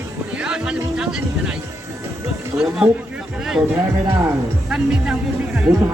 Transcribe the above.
เมืองมุกก็แพ้ไม่ได้ ขุน